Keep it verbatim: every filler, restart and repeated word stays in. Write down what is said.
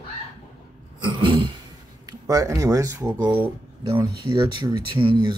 But anyways, we'll go down here to retain user.